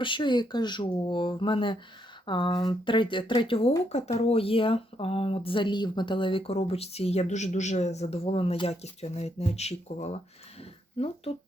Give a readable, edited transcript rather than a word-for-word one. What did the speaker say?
Про що я й кажу? В мене третього ока таро є, от залі в металевій коробочці. Я дуже-дуже задоволена якістю, я навіть не очікувала. Ну, тут